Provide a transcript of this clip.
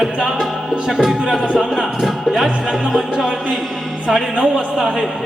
यांचा शक्तितुऱ्याचा सामना याच रंगमंचावरती 9:30 वाजता आहे.